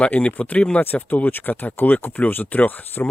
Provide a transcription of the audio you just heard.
І не потрібна ця втулочка, так коли куплю вже трьох.